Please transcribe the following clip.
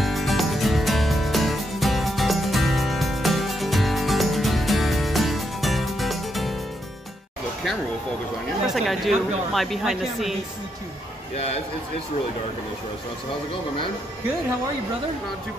The camera will focus on you. First I got to do my behind the scenes. Yeah, it's really dark in this restaurant. So how's it going, my man? Good. How are you, brother? Not too